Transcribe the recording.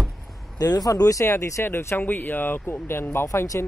Đến với phần đuôi xe thì xe được trang bị cụm đèn báo phanh trên.